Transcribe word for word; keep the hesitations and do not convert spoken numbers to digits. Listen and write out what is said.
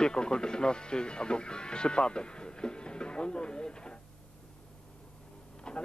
Zbieg okoliczności albo przypadek.